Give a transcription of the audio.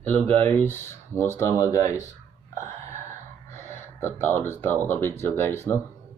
Hello guys, kumusta mga guys? Tataw na ako ka video guys, no?